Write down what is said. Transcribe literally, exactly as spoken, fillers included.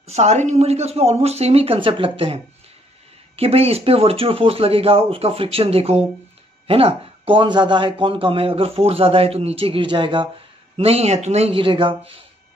सारे न्यूमेरिकल्स में almost same ही concept लगते हैं कि भाई इस पे वर्चुअल फोर्स लगेगा, उसका फ्रिक्शन देखो, है ना, कौन ज़्यादा है कौन कम है। अगर फोर्स ज़्यादा है तो नीचे गिर जाएगा, नहीं है तो नहीं गिरेगा।